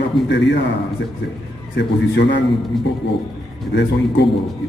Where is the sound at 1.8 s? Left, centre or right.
Left.